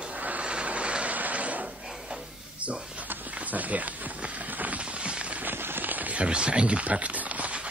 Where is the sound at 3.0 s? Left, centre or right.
Right.